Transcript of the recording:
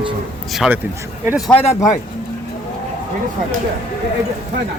350। এটা 6 দাঁত ভাই, এটা 6 দাঁত, এটা 6 দাঁত।